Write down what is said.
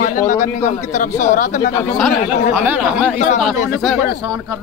नगर निगम की तरफ से हो रहा था, नगर निगम हमें इस रास्ते से।